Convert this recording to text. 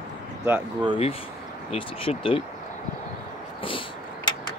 That groove, at least it should do.